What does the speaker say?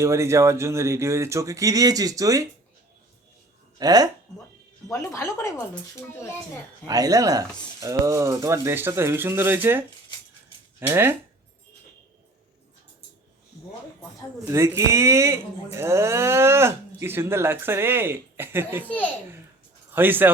বাড়ি যাওয়ার জন্য রেডি হয়েছে। চোখে কি দিয়েছিস তুই? হ্যাঁ। বলো, ভালো করে বলো, শুনতে পাচ্ছি না। আইলা না? ও, তোমার ড্রেসটা তো হেভি সুন্দর হয়েছে। হ্যাঁ, দেখি। কি সুন্দর লাগছে রে। হয়েছে।